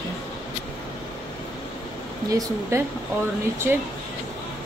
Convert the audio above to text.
ये सूट है और नीचे।